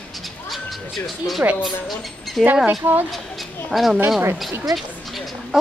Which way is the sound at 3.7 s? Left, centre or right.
Centre.